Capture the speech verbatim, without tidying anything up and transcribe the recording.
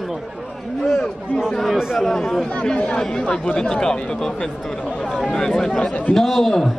Той буде тікав, то то якась дура. Nouă.